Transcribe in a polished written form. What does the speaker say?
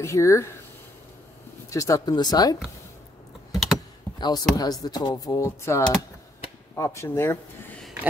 Here, just up in the side. Also has the 12 volt option there.